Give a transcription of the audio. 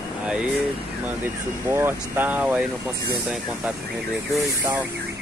Aí mandei pro suporte e tal, aí não consegui entrar em contato com o vendedor e tal.